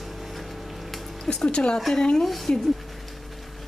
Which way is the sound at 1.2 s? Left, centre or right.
Centre.